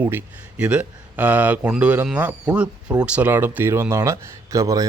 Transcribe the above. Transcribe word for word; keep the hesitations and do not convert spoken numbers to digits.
കൂടി ഇത് ആ, കൊണ്ടുവരുന്ന ഫുൾ ഫ്രൂട്ട് സലാഡും തീരുമെന്നാണ് ഇക്ക പറയുന്നത്.